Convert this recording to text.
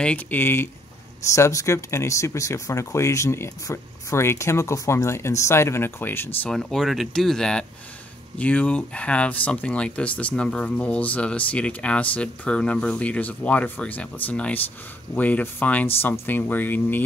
Make a subscript and a superscript for an equation, for a chemical formula inside of an equation. So in order to do that, you have something like this, this number of moles of acetic acid per number of liters of water, for example. It's a nice way to find something where you need.